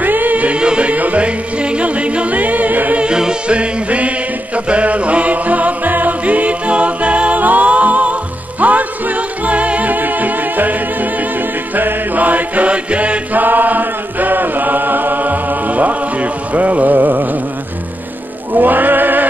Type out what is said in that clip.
Ding-a-ling-a-ling, Ting-a-ling-a-ling, and you sing Vita Bella. Vita Bella, Vita Bella, hearts will play. Tippy-tippy-tay, tippy-tippy-tay, like a gay tarantella. Lucky fella. When